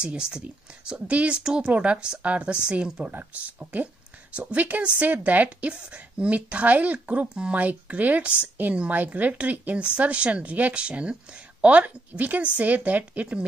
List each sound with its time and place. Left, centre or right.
0.0 s a woman's voice: centre